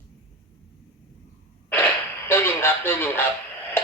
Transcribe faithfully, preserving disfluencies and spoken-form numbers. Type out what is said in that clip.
ได้ยินครับได้ยินครับ